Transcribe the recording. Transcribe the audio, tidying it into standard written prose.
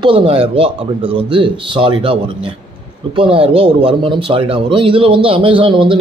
30,000 ரூபா அப்படின்றது வந்து சாலிடாக வருங்க. 30,000 ரூபா ஒரு வருமானம் சாலிடாக வரும். இதில் வந்து அமேசான் வந்து.